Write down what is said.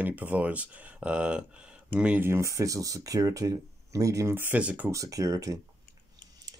Only provides medium physical security.